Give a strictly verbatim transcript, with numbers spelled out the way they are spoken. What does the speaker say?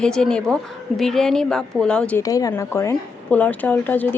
ভেজে নেব। বিরিয়ানি বা পোলাও যেটাই রান্না করেন, পোলাওর চাউলটা যদি